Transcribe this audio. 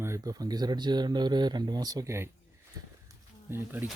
ഇപ്പോൾ ഫംഗിസൈഡ് അടിച്ച് തരേണ്ട ഒരു 2 മാസമൊക്കെ ആയി. ഇപ്പം.